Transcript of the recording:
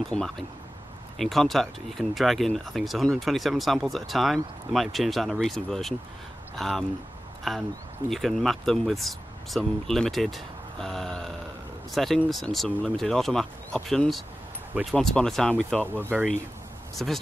Mapping. In Kontakt, you can drag in, I think it's 127 samples at a time. They might have changed that in a recent version. And you can map them with some limited settings and some limited automap options, which once upon a time we thought were very sophisticated.